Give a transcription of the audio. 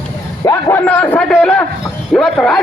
ಯಾಕೆ ಒಂದಾಗಕ್ಕೆ ಸಾಧ್ಯ ಇಲ್ಲ? ಇವತ್ತು?